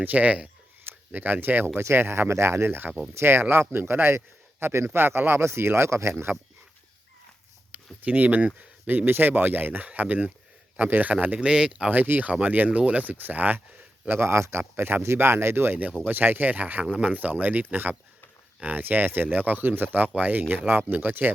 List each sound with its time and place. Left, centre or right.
0.0 s speech: right
0.9 s speech: right
1.6 s speech: right
4.6 s speech: right
4.9 s speech: right
7.7 s speech: right
10.8 s speech: right
11.4 s speech: centre
11.9 s speech: right
14.1 s speech: right
14.8 s speech: right
15.0 s speech: right